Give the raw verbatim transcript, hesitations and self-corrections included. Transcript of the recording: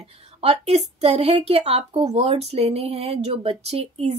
और इस तरह के आपको वर्ड्स लेने हैं जो बच्चे।